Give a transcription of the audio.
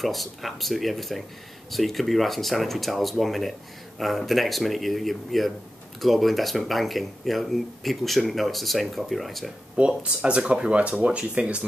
Across absolutely everything. So you could be writing sanitary towels one minute, the next minute you're global investment banking. You know, people shouldn't know it's the same copywriter. What, as a copywriter, what do you think is the